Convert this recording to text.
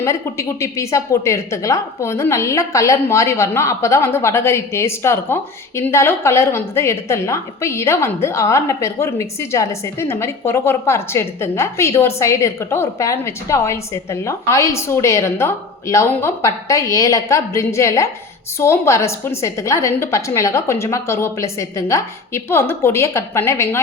இந்த மாதிரி குட்டி குட்டி பீஸாக போட்டு எடுத்துக்கலாம். இப்போ வந்து நல்லா கலர் மாறி வரணும். அப்போ தான் வந்து வடகறி டேஸ்ட்டாக இருக்கும். இந்த அளவு கலர் வந்து எடுத்துடலாம். இப்போ இதை வந்து ஆறின பிறகு ஒரு மிக்சி ஜாரில் சேர்த்து இந்த மாதிரி கொர கொரப்பாக அரைச்சி எடுத்துங்க. இப்போ இது ஒரு சைடு இருக்கட்டும். ஒரு பேன் வச்சுட்டு ஆயில் சேர்த்துடலாம். ஆயில் சூடு இருந்தோம் லவங்கம், பட்டை, ஏலக்காய், பிரிஞ்சலை, சோம்பு அரை ஸ்பூன் சேர்த்துக்கலாம். 2 பச்சை மிளகாய், கொஞ்சமாக கருவேப்பிலை சேர்த்துங்க. இப்போ வந்து பொடியை கட் பண்ண வெங்காயம்.